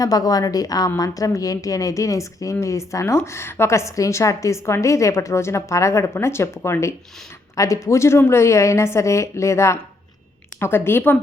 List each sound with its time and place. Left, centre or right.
0.0 s a woman's voice: left